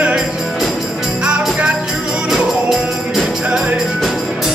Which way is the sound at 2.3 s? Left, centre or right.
Centre.